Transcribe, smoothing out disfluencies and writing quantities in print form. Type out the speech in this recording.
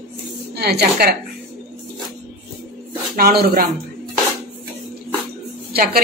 சர்க்கரை 400 கிராம். சர்க்கரை.